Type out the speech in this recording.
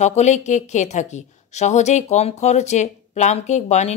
সকলেই কেক খেয়ে থাকি। সহজেই কম খরচে প্লাম কেক বানিয়ে।